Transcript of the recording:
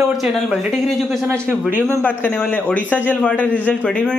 Our channel multi degree education. आज के video में हम बात करने वाले हैं ओडिशा jail warder result.